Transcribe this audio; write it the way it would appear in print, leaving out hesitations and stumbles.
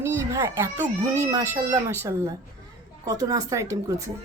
ইভা এত গুণী, মাশাল্লাহ মাশাল্লাহ, কত নাস্তার আইটেম করছে।